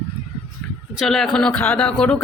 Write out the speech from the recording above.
চলো এখনও খাওয়া দাওয়া করুক।